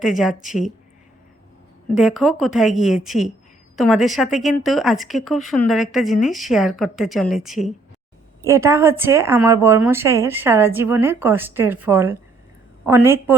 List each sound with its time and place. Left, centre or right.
0.0 s a woman's voice: centre
0.4 s speech: left
2.0 s a woman's voice: centre